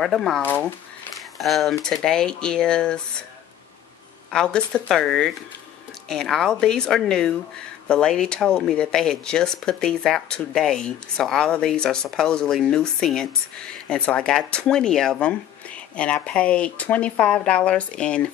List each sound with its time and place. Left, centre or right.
0.0 s speech: centre
4.3 s speech: centre